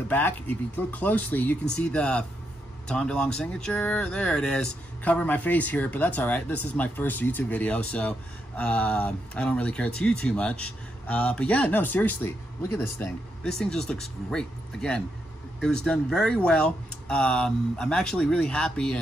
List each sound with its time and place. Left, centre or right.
0.1 s speech: centre